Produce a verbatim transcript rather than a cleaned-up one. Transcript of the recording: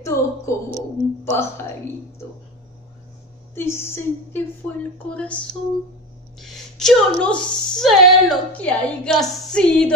Como un pajarito. Dicen que fue el corazón. Yo no sé lo que haya sido.